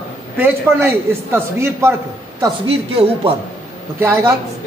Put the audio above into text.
Page पर नहीं, इस तस्वीर पर, तस्वीर के ऊपर। तो क्या आएगा?